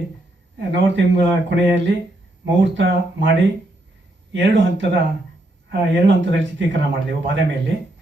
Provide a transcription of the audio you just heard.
November ತಿಂಗಳ ಕೊನೆಯಲ್ಲಿ ಮುಹೂರ್ತ ಮಾಡಿ ಎರಡು ಹಂತದಲ್ಲಿ ಚಿತ್ರೀಕರಣ ಮಾಡಿದೆವು ಬಾದಾಮಿಯಲ್ಲಿ.